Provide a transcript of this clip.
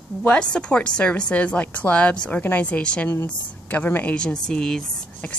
What support services like clubs, organizations, government agencies, etc.